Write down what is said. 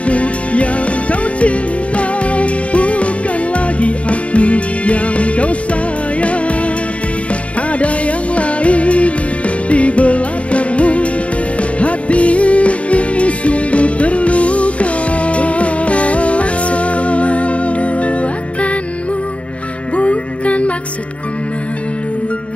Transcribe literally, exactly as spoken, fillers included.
Yang kau cinta, bukan lagi aku yang kau sayang. Ada yang lain di belakangmu, hati ini sungguh terluka. Bukan maksudku menduakanmu, bukan maksudku melupakanmu.